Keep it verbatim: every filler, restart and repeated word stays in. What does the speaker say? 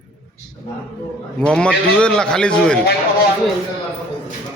মোহাম্মদ জুয়েল না খালি জুয়েল? জুয়েল।